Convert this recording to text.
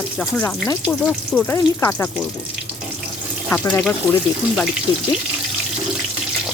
যখন রান্নাই করবো পুরোটাই আমি কাঁচা করব। আপনারা একবার করে দেখুন, বাড়িতে দেখবেন।